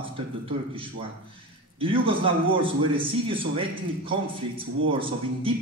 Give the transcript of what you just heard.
After the Turkish one. The Yugoslav wars were a series of ethnic conflicts, wars of independence.